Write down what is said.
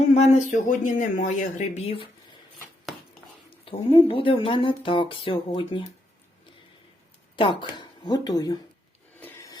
У мене сьогодні немає грибів. Тому буде в мене так сьогодні. Так, готую.